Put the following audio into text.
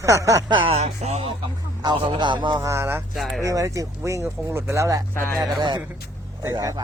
เอาขำๆ เอาขำๆเอาฮานะ ใช่ครับ วิ่งมาได้จริงวิ่งคงหลุดไปแล้วแหละ ใช่ กระแทกกระแทก ติดแค่